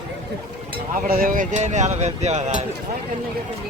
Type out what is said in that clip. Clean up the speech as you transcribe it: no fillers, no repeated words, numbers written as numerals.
આપણે એવું કઈ છે નહીં, હાલો ભેજ દેવા થાય.